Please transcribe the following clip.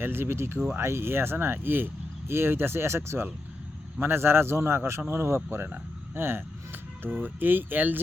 LGBTQIA আছে না, এ হইতাছে অ্যাসেক্সুয়াল, মানে যারা যৌন আকর্ষণ অনুভব করে না। হ্যাঁ, তো এই।